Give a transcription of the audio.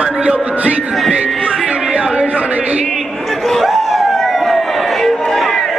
Money over Jesus, bitch. See me out here trying to eat.